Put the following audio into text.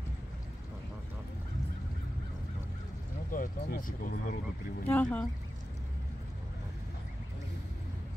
Ну да, это оно. Смотри, сколько мы народу приманили. Ага.